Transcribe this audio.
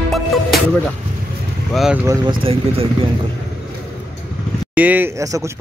लो बेटा। बस बस बस, thank you, thank you uncle. ये ऐसा कुछ।